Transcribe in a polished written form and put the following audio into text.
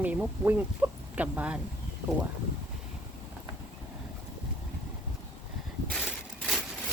มีมุกวิ่งปุ๊บกลับบ้านกลัว